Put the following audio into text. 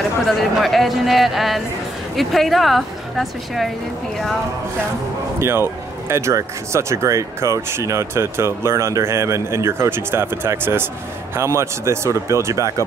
To put a little more edge in it, and it paid off. That's for sure. It did pay off. So. You know, Edrick, such a great coach, you know, to learn under him and your coaching staff at Texas. How much did they sort of build you back up?